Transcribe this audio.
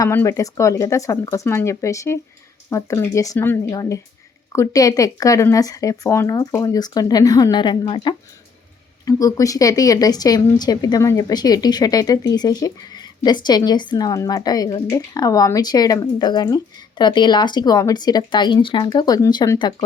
సామాన్ పెట్టేసుకోవాలి కదా, సో అందుకోసం అని చెప్పేసి మొత్తం ఇది చేస్తున్నాం. ఇదిగోండి, కుట్టి అయితే ఎక్కడున్నా సరే ఫోన్ చూసుకుంటూనే ఉన్నారనమాట. ఖుషికి అయితే ఈ డ్రెస్ చేంజ్ చేపిద్దామని చెప్పేసి టీ షర్ట్ అయితే తీసేసి డ్రెస్ చేంజ్ చేస్తున్నాం అనమాట. ఇదిగోండి, ఆ వామిట్ చేయడం ఏంటో కానీ తర్వాత ఈ లాస్ట్కి వామిట్ సిరప్ తాగించినాక కొంచెం తక్కువ.